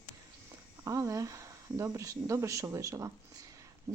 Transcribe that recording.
Але добре, що вижила.